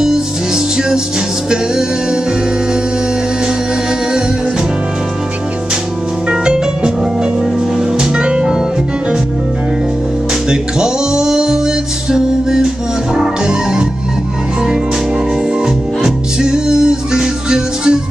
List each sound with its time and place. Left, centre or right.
6.4 s music: centre
8.0 s music: centre
10.5 s music: centre
16.0 s music: centre